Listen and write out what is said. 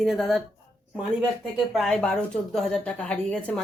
দিনে দাদার money bag থেকে প্রায় 12-14 হাজার টাকা হারিয়ে গেছে।